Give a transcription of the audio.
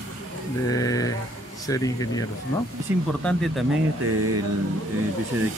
De ser ingenieros, ¿no? Es importante también el.